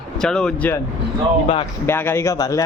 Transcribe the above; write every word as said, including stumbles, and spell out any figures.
चलो उज्जैन. ही बाग बॅग आहे का भरल्या.